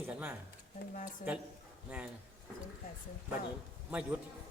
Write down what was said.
กันมา เพิ่นว่า ก็แม่น 0809 บัดนี้มาหยุด